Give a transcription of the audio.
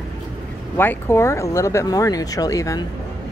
White core, a little bit more neutral even.